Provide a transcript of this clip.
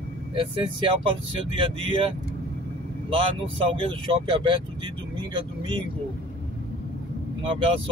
Essencial para o seu dia a dia, lá no Salgueiro Shopping, aberto de domingo a domingo. Um abraço.